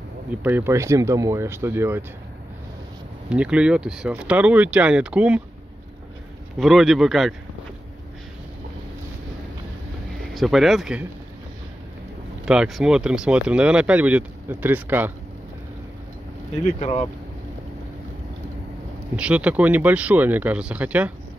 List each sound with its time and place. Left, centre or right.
0.4 s speech: centre
3.3 s speech: centre
6.6 s speech: centre
10.3 s speech: centre
12.4 s speech: centre
16.6 s speech: left
19.1 s speech: centre